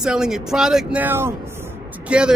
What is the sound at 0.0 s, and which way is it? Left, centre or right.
Speech, centre.